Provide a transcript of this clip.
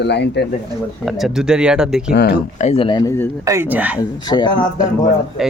লাইনটা দেখেন একবার সেই। আচ্ছা, দুধের ইয়াটা দেখি একটু। এই যে লাইন, এই যে। এই যে। সেই এক নম্বর।